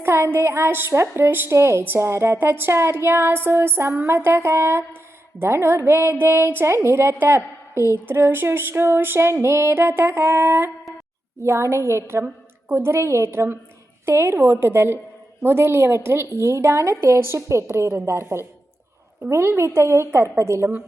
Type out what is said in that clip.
स्कन्धे अश्वपृष्ठे च रथचर्यासु सम्मतः धनुर्वेदे च निरतः பித்ருசுஷ்ரூஷணே ரதः. யானை ஏற்றம், குதிரை ஏற்றம், தேர் ஓட்டுதல் முதலியவற்றில் ஈடான தேர்ச்சி பெற்றிருந்தார்கள். வில் வித்தையை கற்பதிலும்.